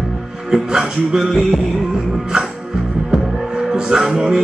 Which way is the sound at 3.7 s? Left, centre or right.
Centre.